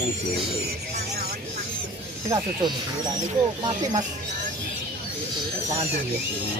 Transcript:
Iki cucu niki, lah niku mati, Mas. Mangan dhewe.